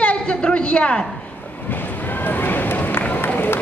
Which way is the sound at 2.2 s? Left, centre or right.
Left.